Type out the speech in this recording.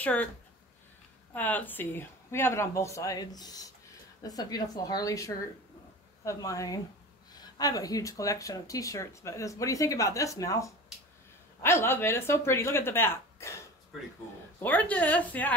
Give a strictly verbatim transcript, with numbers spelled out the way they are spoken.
Shirt. Uh, let's see. We have it on both sides. This is a beautiful Harley shirt of mine. I have a huge collection of t-shirts, but this, what do you think about this, Mel? I love it. It's so pretty. Look at the back. It's pretty cool. Gorgeous. Yeah.